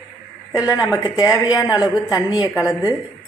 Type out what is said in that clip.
இதில் நமக்கு தேவையான அளவு தண்ணியை கலந்து.